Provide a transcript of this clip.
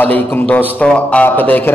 वालेकुम दोस्तों, आप देख।